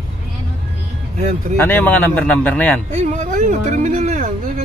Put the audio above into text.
Ayan, 3. Ano yung mga number-number na yan? Ayun, mga ayun, terminal na yan.